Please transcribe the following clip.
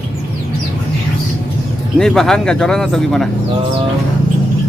Ini bahan gacoran atau gimana?